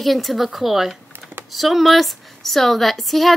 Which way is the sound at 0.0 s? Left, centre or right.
Centre.